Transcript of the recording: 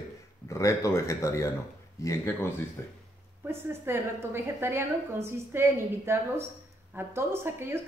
Reto Vegetariano. ¿Y en qué consiste? Pues este reto vegetariano consiste en invitarlos a todos aquellos